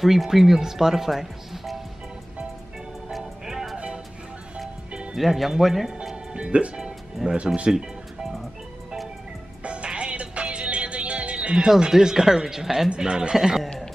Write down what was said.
Free premium Spotify. Did you have Young Boy there? This? Yeah. No, it's from the city. What the hell is this garbage, man? Nah. Yeah.